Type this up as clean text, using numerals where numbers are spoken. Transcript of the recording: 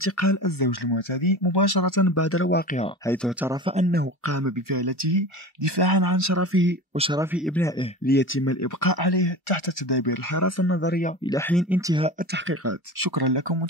اعتقال الزوج المعتدي مباشرة بعد الواقعة، حيث اعترف أنه قام بفعلته دفاعا عن شرفه وشرف أبنائه، ليتم الإبقاء عليه تحت تدابير الحراسة النظرية إلى حين انتهاء التحقيقات. شكرا لكم.